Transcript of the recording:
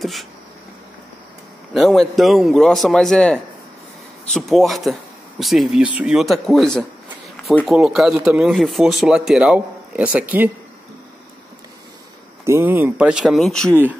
Não é tão grossa, mas suporta o serviço. E outra coisa, foi colocado também um reforço lateral. Essa aqui tem praticamente